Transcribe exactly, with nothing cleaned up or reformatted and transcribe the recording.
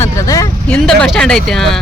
ಅಂತ ಅದ ಹಿಂದೆ ಬಸ್ ಸ್ಟ್ಯಾಂಡ್ ಐತಿ. ಹಾ.